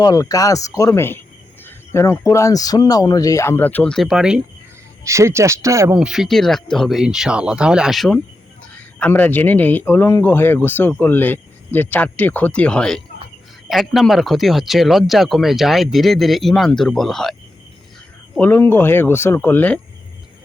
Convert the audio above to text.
কাজ কর্মে যেন কোরআন সুন্নাহ অনুযায়ী আমরা চলতে পারি, সেই চেষ্টা এবং ফিকির রাখতে হবে ইনশাআল্লাহ। তাহলে আসুন আমরা জেনে নেই উলঙ্গ হয়ে গোসল করলে যে চারটি ক্ষতি হয়। এক নম্বর ক্ষতি হচ্ছে লজ্জা কমে যায়, ধীরে ধীরে ইমান দুর্বল হয়। উলঙ্গ হয়ে গোসল করলে।